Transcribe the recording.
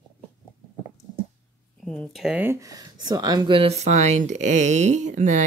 Okay, so I'm going to find A, and then